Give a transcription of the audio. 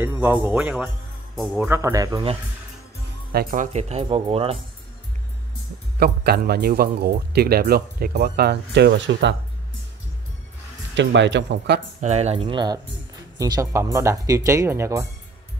Đến vỏ gỗ nha các bác, vỏ gỗ rất là đẹp luôn nha. Đây các bác thì thấy vỏ gỗ nó đây, góc cạnh và như vân gỗ tuyệt đẹp luôn, thì các bác chơi và sưu tầm trưng bày trong phòng khách. Đây là những sản phẩm nó đạt tiêu chí rồi nha các bác.